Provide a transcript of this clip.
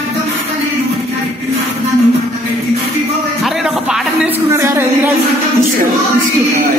అరే ఒక పాట నేర్చుకున్నాడు గారు.